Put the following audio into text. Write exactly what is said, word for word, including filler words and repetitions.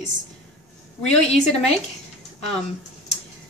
Really easy to make. Um,